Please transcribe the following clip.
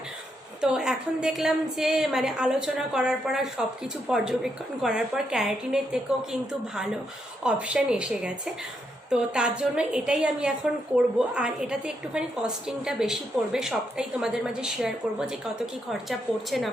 তো এখন দেখলাম যে মানে আলোচনা করার পর আর সব কিছু পর্যবেক্ষণ করার পর ক্যারাটিনের থেকেও কিন্তু ভালো অপশান এসে গেছে। তো তার জন্য এটাই আমি এখন করব। আর এটাতে একটুখানি কস্টিংটা বেশি পড়বে, সবটাই তোমাদের মাঝে শেয়ার করব যে কত কী খরচা পড়ছে না।